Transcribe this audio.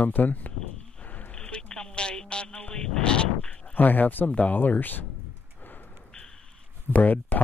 Something. If we come by on the way back. I have some dollars. Bread.